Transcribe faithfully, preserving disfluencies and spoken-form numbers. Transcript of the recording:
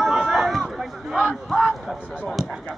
Back in